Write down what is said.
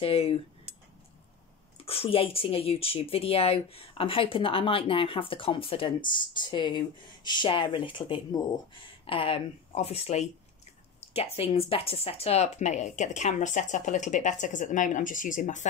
To creating a YouTube video. I'm hoping that I might now have the confidence to share a little bit more. Obviously, get things better set up, get the camera set up a little bit better, because at the moment I'm just using my phone.